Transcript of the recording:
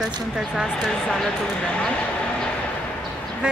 Că sunteți astăzi alături de noi.